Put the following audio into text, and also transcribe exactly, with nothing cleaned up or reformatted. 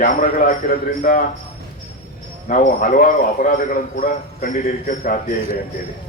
ಕ್ಯಾಮ್ರಾಗಳು ಹಾಕಿರೋದ್ರಿಂದ ನಾವು ಹಲವಾರು ಅಪರಾಧಗಳನ್ನು ಕೂಡ ಕಂಡುಹಿಡಿಯಲಿಕ್ಕೆ ಸಾಧ್ಯ ಇದೆ ಅಂತೇಳಿ.